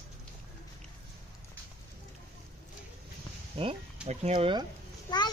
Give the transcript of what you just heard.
వచ్చినావా?